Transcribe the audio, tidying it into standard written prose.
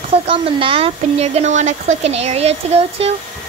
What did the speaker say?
Click on the map and you're going to want to click an area to go to.